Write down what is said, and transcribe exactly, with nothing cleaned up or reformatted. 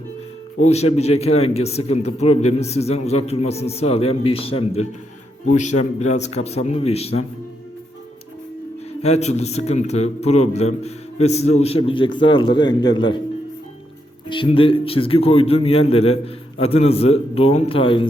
Oluşabilecek herhangi sıkıntı, problemin sizden uzak durmasını sağlayan bir işlemdir. Bu işlem biraz kapsamlı bir işlem. Her türlü sıkıntı, problem ve size oluşabilecek zararları engeller. Şimdi çizgi koyduğum yerlere adınızı, doğum tarihinizi,